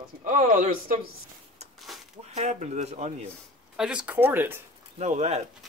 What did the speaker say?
Oh, there's some. What happened to this onion? I just cored it. No, that.